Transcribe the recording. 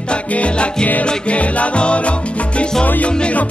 Que la quiero y que la adoro, y soy un negro.